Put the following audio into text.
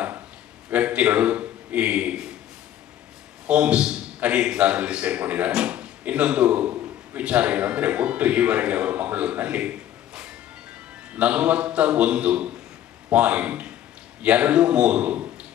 ವ್ಯಕ್ತಿಗಳು ಈ ಹೋಮ್ಸ್ ಖರೀದಿದಾರರಲ್ಲಿ ಸೇರಿಕೊಂಡಿದ್ದಾರೆ. ಇನ್ನೊಂದು ವಿಚಾರ ಏನಂದರೆ, ಒಟ್ಟು ಈವರೆಗೆ ಅವರು ಮಂಗಳೂರಿನಲ್ಲಿ 41.23.